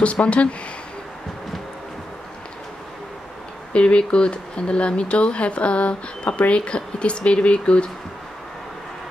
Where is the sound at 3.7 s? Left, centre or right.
Left.